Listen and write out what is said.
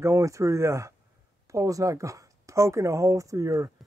Going through the poles, not poking a hole through your